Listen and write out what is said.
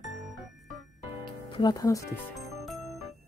플라타너스도 있어요.